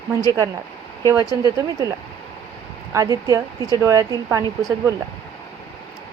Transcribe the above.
म्हणजे करणार, हे वचन देतो मी तुला. आदित्य तिच्या डोळ्यातील पाणी पुसत बोलला.